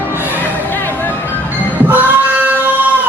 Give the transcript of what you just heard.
พ่อ